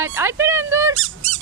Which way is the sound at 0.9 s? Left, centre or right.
Right.